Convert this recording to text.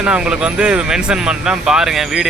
நான் உங்களுக்கு வந்து மென்ஷன் பண்ணுறேன், பாருங்கள் வீடு.